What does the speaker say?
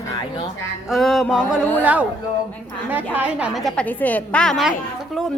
ขายเนาะ เออ มองก็รู้แล้ว แม่ค้าที่ไหนมันจะปฏิเสธ ป้ามาสักรูป